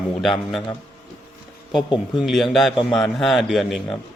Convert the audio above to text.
หมูดำนะครับ เพราะผมเพิ่งเลี้ยงได้ประมาณ 5 เดือนเองครับ